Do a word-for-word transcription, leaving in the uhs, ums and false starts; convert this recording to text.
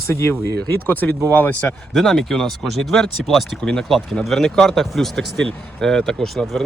Сидів, і рідко це відбувалося. Динаміки у нас в кожній дверці, пластикові накладки на дверних картах, плюс текстиль е, також на дверних.